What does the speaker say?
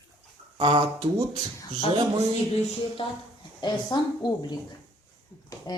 А тут вже А тут ми. слідуючий етап, сам облік.